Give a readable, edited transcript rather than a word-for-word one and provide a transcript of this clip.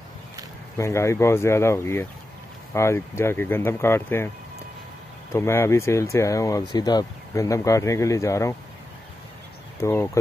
महंगाई बहुत ज़्यादा हो गई है। आज जाके गंदम काटते हैं। तो मैं अभी सेल से आया हूँ, अब सीधा गंदम काटने के लिए जा रहा हूँ। तो।